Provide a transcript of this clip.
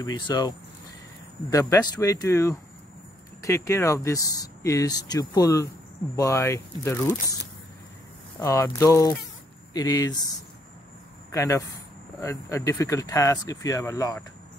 So the best way to take care of this is to pull by the roots, though it is kind of a difficult task if you have a lot.